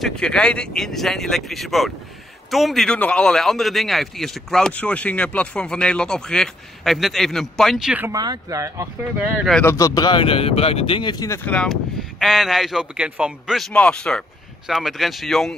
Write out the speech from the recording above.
Stukje rijden in zijn elektrische boot. Tom die doet nog allerlei andere dingen. Hij heeft het eerste crowdsourcing platform van Nederland opgericht. Hij heeft net even een pandje gemaakt, daarachter. Daar, dat bruine ding heeft hij net gedaan. En hij is ook bekend van Busmaster. Samen met Rens de Jong.